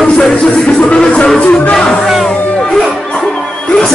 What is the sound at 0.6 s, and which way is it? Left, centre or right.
Speech, left.